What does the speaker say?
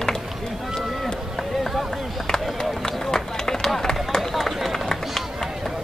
Bien, Santi.